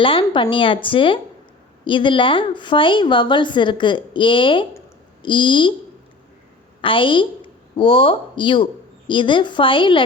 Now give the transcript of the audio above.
Learn பண்ணியாச்சு. இதில் 5 vowels இருக்குது. ஏ, இ, ஐ, ஓ, யு. இது 5.